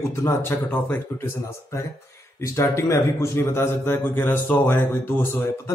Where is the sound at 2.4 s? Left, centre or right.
Left.